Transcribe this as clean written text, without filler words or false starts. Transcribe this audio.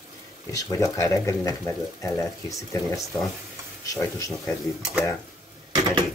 És vagy akár reggelinek meg el lehet készíteni ezt a sajtos nokedlit, de elég.